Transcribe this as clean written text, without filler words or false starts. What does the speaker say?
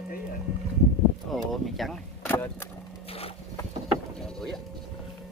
Ồ, mì trắng này. Bưởi á.